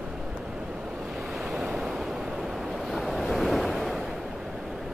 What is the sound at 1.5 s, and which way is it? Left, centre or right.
Waves, centre.